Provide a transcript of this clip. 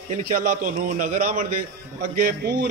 انشاءاللہ تہانوں نظر آون گے اگے پوری۔